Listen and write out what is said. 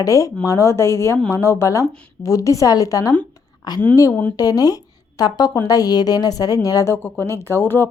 మనోధైర్యం, మనోబలం, బుద్ధిశాలితనం అన్నీ ఉంటేనే తప్పకుండా ఏదైనా సరే నిలదొక్కుని గౌరవ.